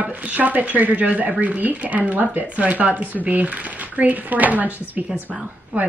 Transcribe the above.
Shop at Trader Joe's every week and loved it. So I thought this would be great for lunch this week as well. Oh, I